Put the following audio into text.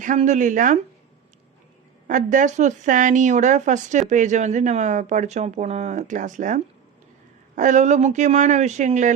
அல்ஹம்துலில்லாஹ், அத்தர்சு சானியோட ஃபஸ்ட்டு பேஜை வந்து நம்ம படித்தோம் போன கிளாஸில். அதில் உள்ள முக்கியமான விஷயங்களை.